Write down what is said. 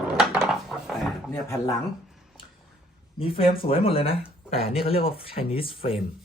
แต่เนี่ยแผ่นหลัง มีเฟรมสวยหมดเลยนะ แต่นี่เขาเรียกว่า Chinese frame.